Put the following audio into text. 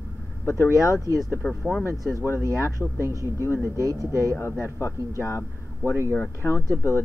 But the reality is the performance is what are the actual things you do in the day-to-day of that fucking job. What are your accountability?